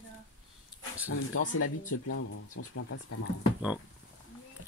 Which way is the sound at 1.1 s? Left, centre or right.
Left.